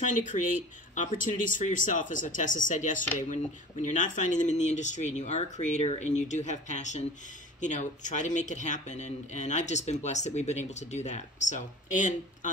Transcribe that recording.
Trying to create opportunities for yourself, as Otessa said yesterday, when you're not finding them in the industry and you are a creator and you do have passion, you know, try to make it happen. And I've just been blessed that we've been able to do that. So, and